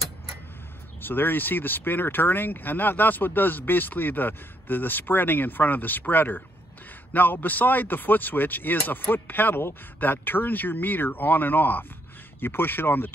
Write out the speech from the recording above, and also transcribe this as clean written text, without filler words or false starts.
So there you see the spinner turning, and that's what does basically the spreading in front of the spreader. Now, beside the foot switch is a foot pedal that turns your meter on and off. You push it on the